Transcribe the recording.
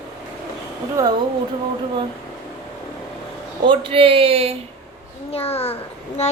উঠো বাবু, উঠো উঠো, ওঠ রে। না।